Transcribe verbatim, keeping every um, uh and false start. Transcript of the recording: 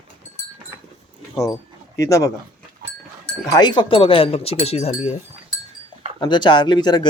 हो, इथनं बघा, घाई फक्त बघा यांची कशी झाली आहे. आमचा चार्ली बिचारा.